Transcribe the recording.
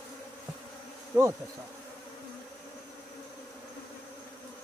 Pronto, pessoal.